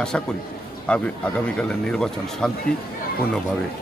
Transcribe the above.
আশা করি আগামীকালের নির্বাচন শান্তিপূর্ণভাবে।